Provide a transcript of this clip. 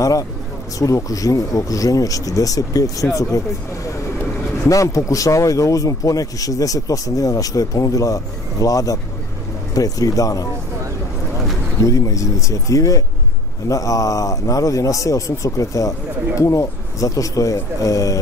Svud u okruženju je 45, suncokret. Nam pokušavaju da uzmu po nekih 68 dinara što je ponudila vlada pre 3 dana ljudima iz inicijative, a narod je nasejao suncokreta puno zato što je